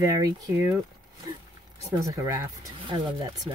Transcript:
Very cute. Smells like a raft. I love that smell.